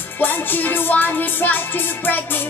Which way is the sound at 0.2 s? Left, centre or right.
Left.